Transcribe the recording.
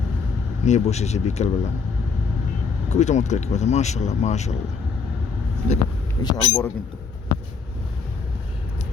নিয়ে বসেছে বিকালবেলা। খুবই চমৎকার একটি বাচ্চা, মাশাআল্লাহ মাশাআল্লাহ। দেখুন বিশাল বড় কিন্তু।